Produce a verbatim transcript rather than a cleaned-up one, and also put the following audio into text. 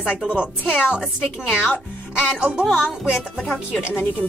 Like the little tail sticking out, and along with, look how cute, and then you can